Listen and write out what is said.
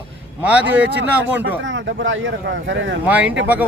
మాది చిన్న అమౌంట్. మా ఇంటి పక్క.